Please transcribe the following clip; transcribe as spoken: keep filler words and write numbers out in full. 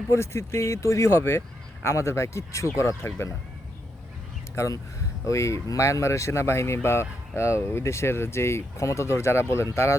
পরিস্থিতি তৈরি হবে, আমাদের ভাই কিচ্ছু করার থাকবে না। কারণ ওই মায়ানমারের সেনাবাহিনী বা ওই দেশের যেই ক্ষমতাধর যারা বলেন, তারা।